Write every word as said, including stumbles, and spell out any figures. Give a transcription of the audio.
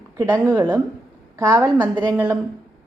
കിടങ്ങുകളും കാവൽ മന്ദിരങ്ങളും.